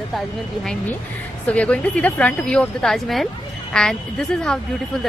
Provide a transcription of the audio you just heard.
The Taj Mahal behind me. So we are going to see the front view of the Taj Mahal, and this is how beautiful the